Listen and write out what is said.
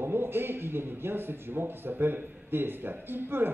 Et il aimait bien cette jument qui s'appelle DS4. Il peut la